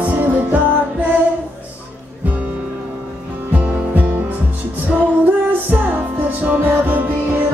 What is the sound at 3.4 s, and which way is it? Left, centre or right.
Music, right.